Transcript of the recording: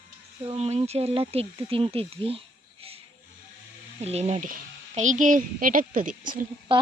So ಮುಂಚೆ ಎಲ್ಲ ತೆಗೆದು ತಿಂತಿದ್ವಿ. ಇಲ್ಲಿ ನೋಡಿ, ಕೈಗೆ ಎಟಕ್ತದೆ ಸ್ವಲ್ಪ.